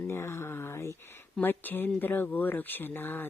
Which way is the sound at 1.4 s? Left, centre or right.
Left.